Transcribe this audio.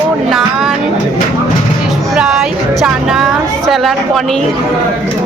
Naan, fish fry, chana, salad, paneer.